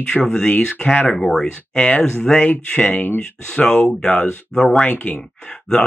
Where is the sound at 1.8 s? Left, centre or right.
Left.